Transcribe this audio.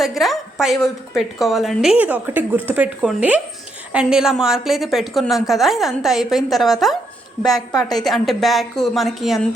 దగ్గర పై వైపుకు పెట్టుకోవాలండి. ఇది ఒకటి గుర్తుపెట్టుకోండి. అండ్ ఇలా మార్కులు అయితే పెట్టుకున్నాం కదా, ఇదంతా అయిపోయిన తర్వాత బ్యాక్ పార్ట్ అయితే అంటే బ్యాక్ మనకి ఎంత